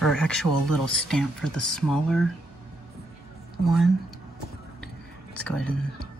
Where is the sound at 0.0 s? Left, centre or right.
Centre.